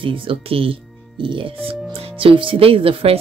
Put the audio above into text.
Okay, yes. So if today is the first